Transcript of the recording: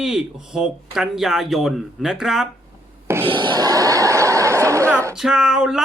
6 กันยายนนะครับ สำหรับชาว